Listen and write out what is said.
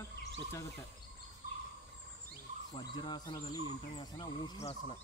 ಹೆಚ್ಚಾಗುತ್ತೆ. ವಜ್ರಾಸನದಲ್ಲಿ ಎಂಟನೇ ಆಸನ ಉಷ್ಟ್ರಾಸನ.